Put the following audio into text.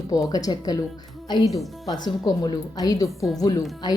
పోక చెక్కలు, 5 పసుపు కొమ్ములు, 5 పువ్వులు,